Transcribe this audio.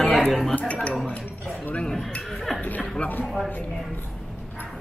Biar mantap ya, Oma. Goreng ya. Kolak.